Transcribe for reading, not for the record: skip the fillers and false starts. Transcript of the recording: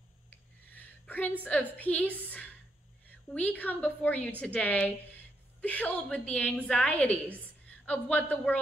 Prince of Peace, we come before you today filled with the anxieties of what the world